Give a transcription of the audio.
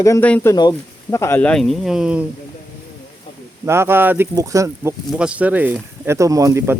Maganda yung tunog, naka-align. Yun yung nakaka-dik bukas sir eh. Ito mukhang di pa.